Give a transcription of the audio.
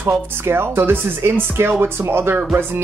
12th scale. So this is in scale with some other Resident